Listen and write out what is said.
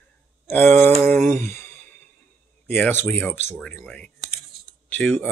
Yeah, that's what he hopes for anyway. Two